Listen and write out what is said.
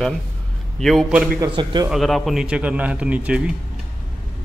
Done. ये ऊपर भी कर सकते हो, अगर आपको नीचे करना है तो नीचे भी।